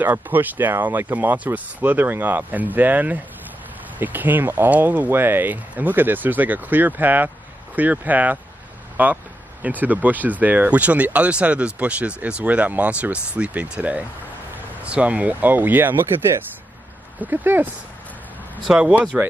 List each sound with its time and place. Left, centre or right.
0.0 s speech: right
18.7 s speech: centre